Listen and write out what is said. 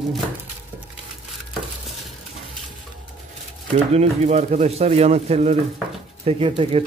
Gördüğünüz gibi arkadaşlar, yanık telleri teker teker.